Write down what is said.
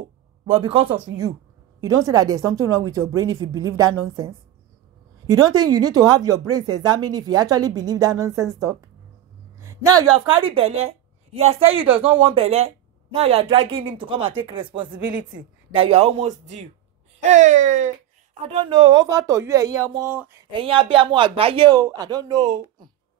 But because of you, you don't say that there's something wrong with your brain if you believe that nonsense. You don't think you need to have your brains examined if you actually believe that nonsense talk? Now you have carried belle. You are saying you does not want belle. Now you are dragging him to come and take responsibility that you are almost due. Hey, I don't know. Over to you, ẹ̀yin ọmọ, ẹ̀yin abiyamọ àgbáyé o. I don't know.